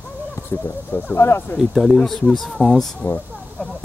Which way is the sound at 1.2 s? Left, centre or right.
Left.